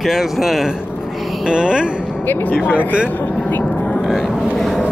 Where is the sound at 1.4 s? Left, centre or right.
Centre.